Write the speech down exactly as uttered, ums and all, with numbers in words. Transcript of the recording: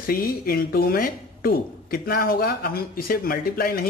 Three into में to कितना होगा, हम इसे मल्टीप्लाई नहीं।